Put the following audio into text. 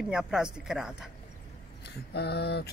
Praznik rada.